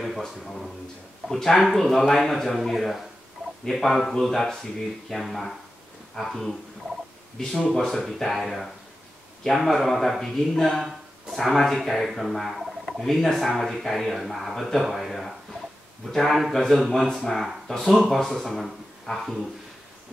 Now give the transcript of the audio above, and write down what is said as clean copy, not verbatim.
बस्ने ठाउँ हुनुहुन्छ। भुटानको ललाइमा जन्मिएर नेपाल गोलदाप शिविर क्याम्पमा आफ्नो 20औं वर्ष बिताएर क्याम्पमा रहँदा विभिन्न सामाजिक कार्यक्रममा, विभिन्न सामाजिक कार्यहरूमा आबद्ध भएर भुटान गजल मञ्चमा दशौं वर्षसम्म आफ्नो।